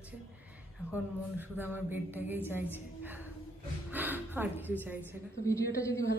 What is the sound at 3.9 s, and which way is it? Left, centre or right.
A woman's voice, centre.